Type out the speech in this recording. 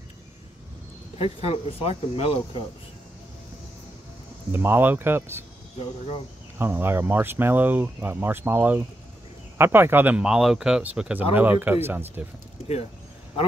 Tastes kind of, it's like the Mellow Cups. The Mallow Cups? Is that what they're called? I don't know, like a marshmallow, like marshmallow. I'd probably call them Mallow Cups because a Mellow Cup sounds different. Yeah. I don't